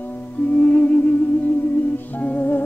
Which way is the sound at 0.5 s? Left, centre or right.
Left.